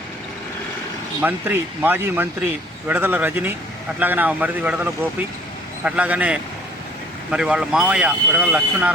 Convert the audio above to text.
మాజీ మంత్రి విడదల రజిని, అట్లాగనే ఆ మరిది విడదల గోపి, అట్లాగనే మరి వాళ్ళ మామయ్య విడదల.